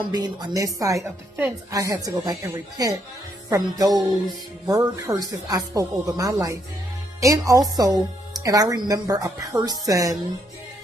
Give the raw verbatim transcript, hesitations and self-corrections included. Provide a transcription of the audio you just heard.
Being on this side of the fence, I had to go back and repent from those word curses I spoke over my life. And also, if I remember a person